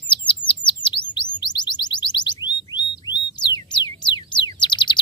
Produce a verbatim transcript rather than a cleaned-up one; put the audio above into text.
(no speech)